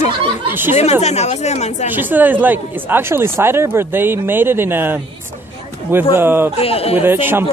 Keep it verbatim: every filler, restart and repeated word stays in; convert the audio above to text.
De She said that- manzana, a base de manzana. She said that it's like it's actually cider, but they made it in a with a with a same.